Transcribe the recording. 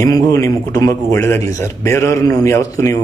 ನಿಮಗೂ ನಿಮ್ಮ ಕುಟುಂಬಕ್ಕೂ ಒಳ್ಳೇದಾಗಲಿ ಸರ್. ಬೇರೆಯವ್ರನ್ನು ಯಾವತ್ತೂ ನೀವು.